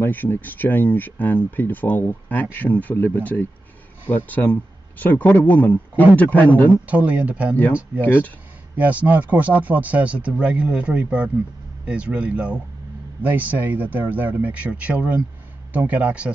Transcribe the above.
Information Exchange and Paedophile Action for Liberty. Yeah. But so quite a woman, independent. Totally independent. Yeah, yes. Good. Yes. Now, of course, ATVOD says that the regulatory burden is really low. They say that they're there to make sure children don't get access